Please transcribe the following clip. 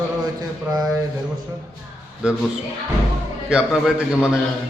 হয়েছে প্রায় 1.5 বছর। 1.5 বছর। কি আপনার বাড়িতে কি মানে?